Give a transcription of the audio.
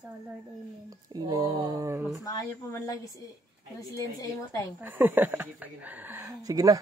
Lord, amen. Amen. Mas maayo pa man lagi si Chrislyn sa imo, Teng. Sige na.